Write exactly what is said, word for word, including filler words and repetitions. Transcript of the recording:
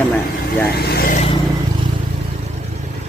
Mẹ. Dạ.